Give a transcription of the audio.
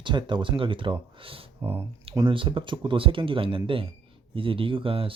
차였다고 생각이 들어. 오늘 새벽 축구도 3경기가 있는데 이제 리그가